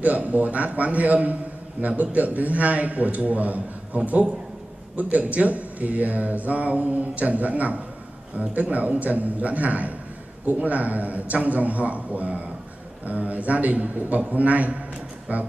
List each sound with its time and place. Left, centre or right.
0.0 s a man's voice: right